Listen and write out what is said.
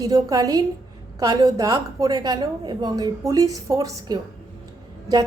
চিরকালীন কালো দাগ পড়ে গেল এবং এই পুলিশ ফোর্সকেও।